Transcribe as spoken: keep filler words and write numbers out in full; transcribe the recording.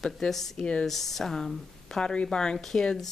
But this is um, Pottery Barn Kids.